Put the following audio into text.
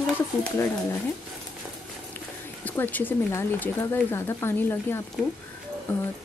थोड़ा सा food colour डाला है। इसको अच्छे से मिला लीजिएगा। अगर ज़्यादा पानी लगे आपको।